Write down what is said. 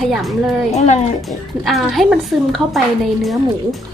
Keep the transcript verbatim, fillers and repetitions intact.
ขยำเลย ให้มัน อ่าให้มันซึมเข้าไปในเนื้อหมู